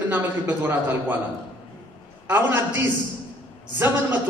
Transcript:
የምናመልክበት ወራት አልቋል። አሁን አዲስ ዘመን መጥቷል።